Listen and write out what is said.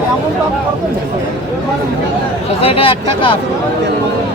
আচ্ছা, এটা 1 টাকা।